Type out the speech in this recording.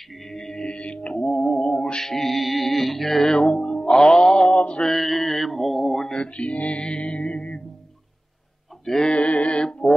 Și tu și eu avem un timp de.